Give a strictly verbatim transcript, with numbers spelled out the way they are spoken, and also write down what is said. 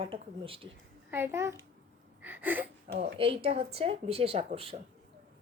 খুব মিষ্টি। আর এটা? ও, এইটা হচ্ছে বিশেষ আকর্ষণ।